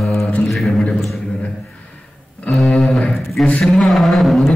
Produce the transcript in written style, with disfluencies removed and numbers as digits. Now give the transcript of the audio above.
Chandrashekhar ಮಡಿಯಪ್ಪ sir ಇದ್ದಾರೆ. ಈ cinema.